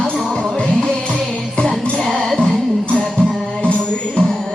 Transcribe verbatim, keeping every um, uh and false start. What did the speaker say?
മോളെ സന്ധ്യ തൻ പ്രഭയുള്ള.